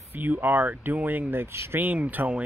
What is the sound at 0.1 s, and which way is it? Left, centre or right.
Speech, right.